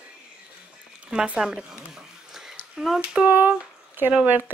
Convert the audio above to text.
Más hambre. No tú. Quiero verte.